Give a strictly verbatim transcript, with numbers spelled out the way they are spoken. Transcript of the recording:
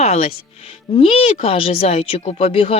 Ні, каже зайчику побігайчик.